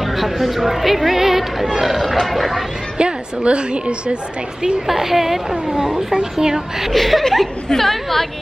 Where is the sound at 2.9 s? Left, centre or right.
Right.